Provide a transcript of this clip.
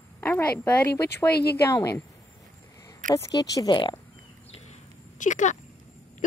All right, buddy, which way are you going? Let's get you there. You got.